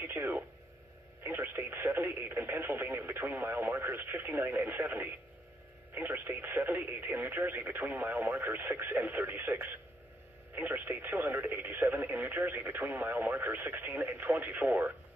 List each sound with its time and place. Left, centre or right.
0.0 s speech: right
1.4 s radio: right
1.8 s speech: right
6.5 s speech: right
6.8 s speech: right
12.0 s speech: right
14.0 s speech: right
14.4 s speech: right